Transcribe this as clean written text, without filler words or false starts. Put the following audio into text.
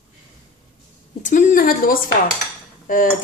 نتمنى هاد الوصفة.